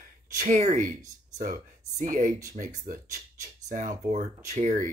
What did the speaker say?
Cherries. So CH makes the ch ch sound for cherry.